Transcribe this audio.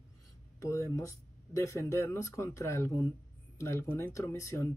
Podemos defendernos contra alguna intromisión.